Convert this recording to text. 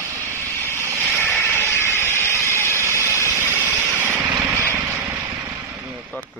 Ini motor.